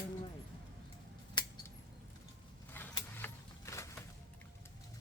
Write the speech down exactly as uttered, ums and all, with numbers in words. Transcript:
ไว้